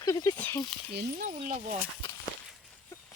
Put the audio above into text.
என்ன உள்ள போ.